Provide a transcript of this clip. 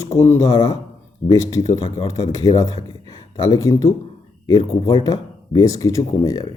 কোণ দ্বারা বেষ্টিত থাকে, অর্থাৎ ঘেরা থাকে, তাহলে কিন্তু এর কুফলটা বেশ কিছু কমে যাবে।